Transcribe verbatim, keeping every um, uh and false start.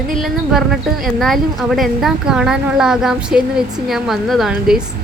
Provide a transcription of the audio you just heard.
വരുന്നില്ലെന്നും പറഞ്ഞിട്ട് എന്നാലും അവിടെ എന്താ കാണാനുള്ള ആകാംക്ഷയെന്ന് വെച്ച് ഞാൻ വന്നതാണ് ഗൈസ്.